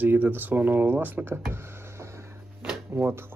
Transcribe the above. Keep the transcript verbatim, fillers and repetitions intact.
Їде до свого нового власника. От.